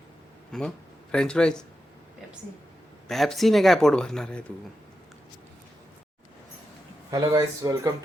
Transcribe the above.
मग French fries. Pepsi. पेप्सीने काय पोट भरणार आहे तू? Hello guys, welcome.